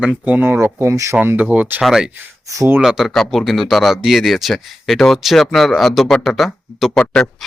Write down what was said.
কোনো রকম সন্দেহ ছাড়াই ফুল হাতার কাপড় কিন্তু তারা দিয়ে দিয়েছে। এটা হচ্ছে আপনার দোপাট্টাটা, দোপাট্টা।